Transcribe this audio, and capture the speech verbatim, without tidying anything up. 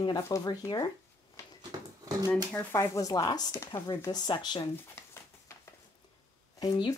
It up over here. And then hair five was last. It covered this section. And you